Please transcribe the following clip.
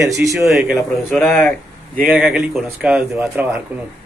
Ejercicio de que la profesora llegue acá y conozca dónde va a trabajar con los.